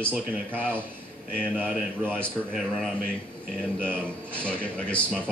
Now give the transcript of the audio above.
Just looking at Kyle, and I didn't realize Kurt had a run on me, and so I guess it's my fault.